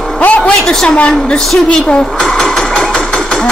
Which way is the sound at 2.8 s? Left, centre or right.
Centre.